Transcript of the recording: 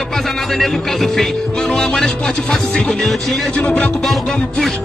Passa nada, nego, caso fim. Mano, a mano é esporte, faço 5 minutinhos. Verde no branco, bolo, gomo, puxo.